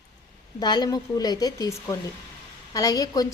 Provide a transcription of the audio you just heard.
దానిమ్మ పూలు అయితే తీసుకోండి. అలాగే కొంచెం.